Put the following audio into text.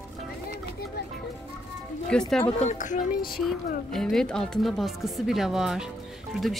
Anne bir de bakın. Göster bakalım. Ama kromin şeyi var. Evet, altında baskısı bile var. Şurada bir